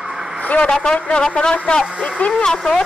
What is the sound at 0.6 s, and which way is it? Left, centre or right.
A woman's voice, centre.